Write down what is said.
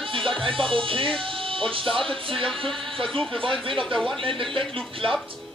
Sie sagt einfach okay und startet zu ihrem fünften Versuch. Wir wollen sehen, ob der One-Handed Backloop klappt.